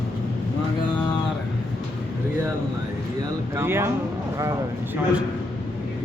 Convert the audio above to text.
মাগার Real নাই, Real. Real হওয়া যাবে, সমস্যা নেই।